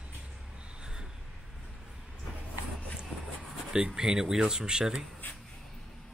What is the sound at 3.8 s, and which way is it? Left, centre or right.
Speech, centre.